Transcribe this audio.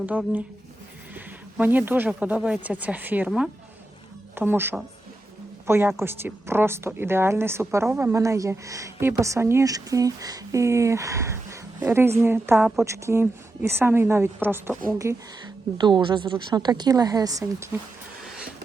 Удобні. Мені дуже подобається ця фірма, тому що по якості просто ідеальне, суперове. У мене є і босоніжки, і різні тапочки, і самі навіть просто угі. Дуже зручно, такі легесенькі.